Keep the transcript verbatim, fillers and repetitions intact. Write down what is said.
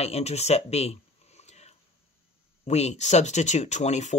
Y-intercept be? We substitute twenty-four.